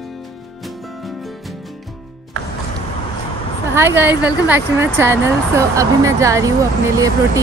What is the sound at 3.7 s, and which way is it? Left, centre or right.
Speech, centre.